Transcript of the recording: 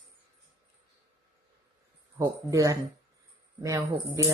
6 เดือน แมว6 เดือน